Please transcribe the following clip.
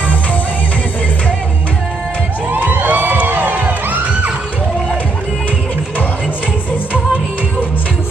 Boy, this is an emergency. And you're what I need. All it takes is for you to.